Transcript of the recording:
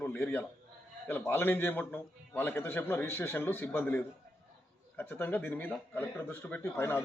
లేరు. ఇలా వాళ్ళని ఏం చేయమంటున్నాం? వాళ్ళకి ఎంతసేపు రిజిస్ట్రేషన్లు సిబ్బంది లేదు. ఖచ్చితంగా దీని మీద కలెక్టర్ దృష్టి పెట్టి పైన.